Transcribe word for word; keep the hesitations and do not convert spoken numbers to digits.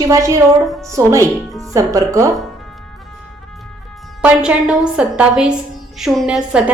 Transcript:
Shivaji road, Sonai. संपर्क पंच्याण्णव सत्तावीस शून्य सत्या.